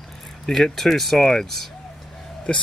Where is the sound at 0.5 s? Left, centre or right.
Centre.